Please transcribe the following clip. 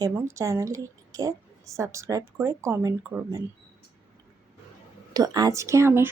এবং চ্যানেলটিকে সাবস্ক্রাইব করে কমেন্ট করবেন। তো আজকে আমি।